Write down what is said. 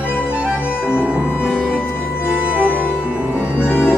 (no speech)